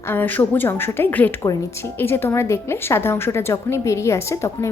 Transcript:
সবুজ অংশটাই গ্রেট করে নিচ্ছি। এই যে তোমরা দেখলে সাদা অংশটা যখনই বেরিয়ে আসছে তখনই।